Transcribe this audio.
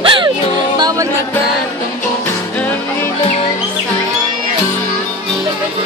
Bawal tignan.